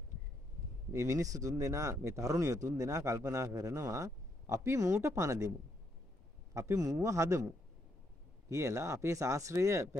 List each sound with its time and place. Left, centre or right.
0.9 s speech: right
6.5 s speech: right
8.5 s speech: right